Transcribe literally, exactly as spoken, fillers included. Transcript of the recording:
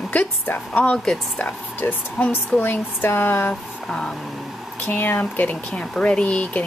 Good stuff, all good stuff. Just homeschooling stuff, um, camp, getting camp ready, getting